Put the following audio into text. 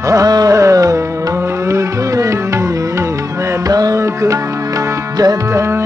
मैं लाख जतन।